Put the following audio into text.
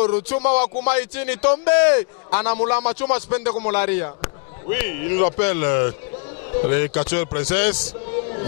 Chuma wa kumai chini tombe anamulama chuma sipende kumularia. Oui, il nous appelle les catcheurs princesses.